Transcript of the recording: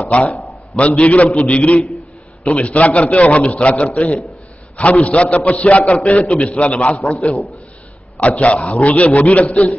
है। मन दीगरम तो दीगरी, तुम इस तरह करते हो, हम इस तरह करते हैं, हम इस तरह तपस्या करते हैं, तुम इस तरह नमाज पढ़ते हो। अच्छा, रोजे वो भी रखते हैं।